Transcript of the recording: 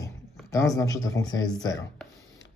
To oznacza, że ta funkcja jest 0.